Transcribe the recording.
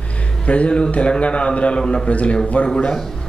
ప్రజలు తెలంగాణ ఆంధ్రాలో ఉన్న ప్రజలు ఎవ్వరు కూడా.